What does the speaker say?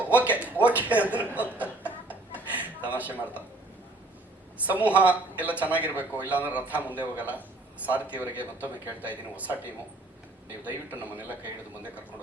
Okay okay ಅಂದರು. ತಮಾಷೆ ಮಾಡ್ತಾ. ಸಮೂಹ ಎಲ್ಲ ಚೆನ್ನಾಗಿರ್ಬೇಕು, ಇಲ್ಲಾಂದ್ರೆ ರಥ ಮುಂದೆ ಹೋಗಲ್ಲ. ಸಾರಥಿಯವರಿಗೆ ಮತ್ತೊಮ್ಮೆ ಕೇಳ್ತಾ ಇದ್ದೀನಿ, ಹೊಸ ಟೀಮು, ನೀವು ದಯವಿಟ್ಟು ನಮ್ಮನ್ನೆಲ್ಲ ಕೈ ಹಿಡಿದು ಮುಂದೆ ಕರ್ಕೊಂಡು.